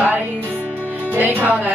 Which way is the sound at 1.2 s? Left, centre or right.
Right.